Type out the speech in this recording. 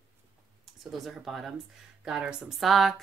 So those are her bottoms. Got her some socks.